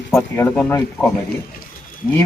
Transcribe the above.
20 ಎಳೆದನ್ನು ಇಟ್ಕೋಬೇಡಿ. ಈ.